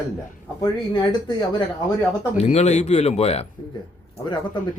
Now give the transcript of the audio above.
അല്ല, അപ്പോഴേ ഇനി അടുത്ത് അവർ അബദ്ധം നിങ്ങൾ UP വല്ലതും പോയാ? ഇല്ല, അവരബദ്ധം പറ്റി.